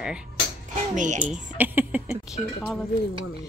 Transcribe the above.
Maybe. Cute. All really warm.